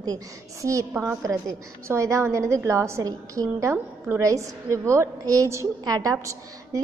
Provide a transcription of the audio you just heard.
சீ பார்க்குறது. ஸோ இதான் வந்து என்னது? Glossary. Kingdom, pluralise, revert, ageing, adapt.